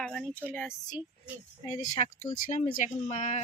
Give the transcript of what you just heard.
বাগানে চলে আসছি। এই যে শাক তুলছিলাম, এই যে এখন মা।